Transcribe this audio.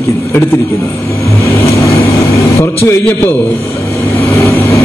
എടുത്തിരിക്കുന്നത്. കുറച്ചു കഴിഞ്ഞപ്പോ